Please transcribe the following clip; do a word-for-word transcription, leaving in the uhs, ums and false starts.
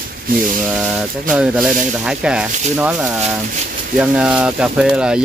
Nhiều các nơi người ta lên đây người ta hái cà, cứ nói là dân cà phê là.